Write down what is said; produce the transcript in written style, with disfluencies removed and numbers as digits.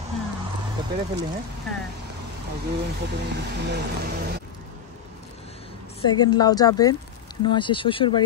এটা পেরে ফেলি। হ্যাঁ হ্যাঁ। সেকেন্ড লাউ যাবেন নুহাশের শ্বশুর বাড়ি।